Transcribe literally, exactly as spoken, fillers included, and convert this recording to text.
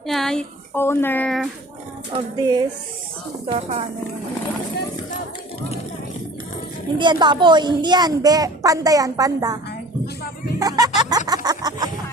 Yeah, owner of this. Kakaano yun. Hindi yan baboy, hindi yan. Be- panda yan, panda.